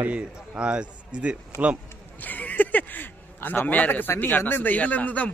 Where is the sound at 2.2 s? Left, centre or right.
Left.